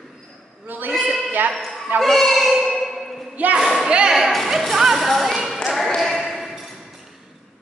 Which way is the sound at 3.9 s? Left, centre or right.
Right.